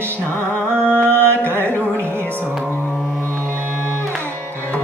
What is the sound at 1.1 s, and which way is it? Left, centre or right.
Music, left.